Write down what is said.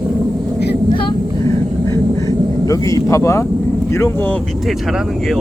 여기 봐봐. 이런 거 밑에 자라는 게.